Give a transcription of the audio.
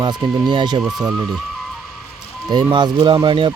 মাছ কিন্তু নিয়ে এসে পড়ছে অলরেডি। তো এই মাছগুলো আমরা নিয়ে।